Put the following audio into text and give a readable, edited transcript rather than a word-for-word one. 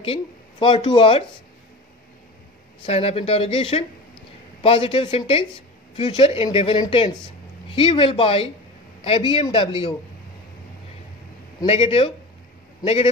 For 2 hours. Sign of interrogation. Positive sentence, future indefinite tense. He will buy a BMW. Negative. Negative.